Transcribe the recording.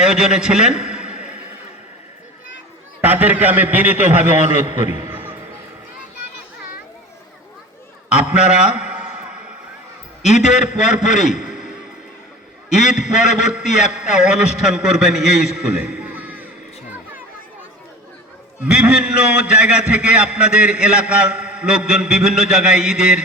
আয়োজনে ছিলেন, তাদেরকে আমি বিনীতভাবে অনুরোধ করি, আপনারা ঈদের পরপরই ঈদ পরবর্তী একটা অনুষ্ঠান করবেন এই স্কুলে। বিভিন্ন জায়গা থেকে আপনাদের এলাকার লোকজন বিভিন্ন জায়গায় ঈদের।